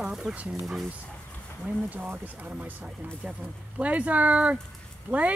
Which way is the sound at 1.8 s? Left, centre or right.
Right.